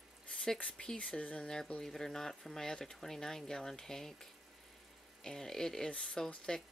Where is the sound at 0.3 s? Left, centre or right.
Centre.